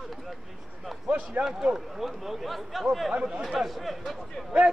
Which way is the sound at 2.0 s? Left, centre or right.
Centre.